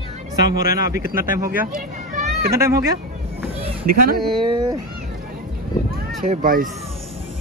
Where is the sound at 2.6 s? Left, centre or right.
Centre.